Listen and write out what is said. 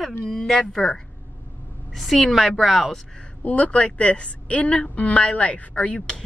I've never seen my brows look like this in my life. Are you kidding?